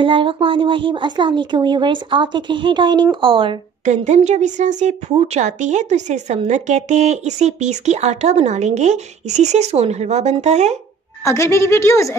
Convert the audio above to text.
बिस्मिल्लाहिर्रहमानिर्रहीम। अस्सलाम वालेकुम व्यूअर्स, आप देख रहे हैं डाइनिंग। और गंदम जब इस तरह से फूट जाती है तो इसे समनक कहते हैं। इसे पीस के आटा बना लेंगे, इसी से सोन हलवा बनता है। अगर मेरी वीडियोस।